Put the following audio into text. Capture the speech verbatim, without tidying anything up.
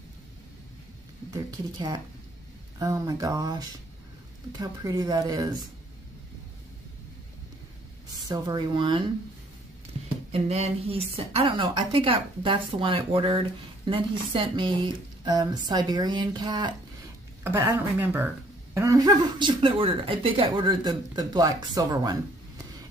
Their kitty cat. Oh my gosh. Look how pretty that is. Silvery one. And then he sent, I don't know, I think I that's the one I ordered. And then he sent me um, Siberian Cat, but I don't remember. I don't remember which one I ordered. I think I ordered the, the black silver one.